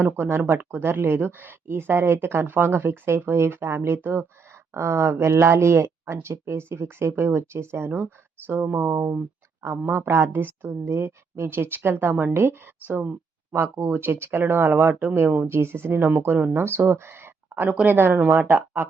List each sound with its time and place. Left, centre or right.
0.0 s speech: right
4.7 s speech: right
17.5 s speech: right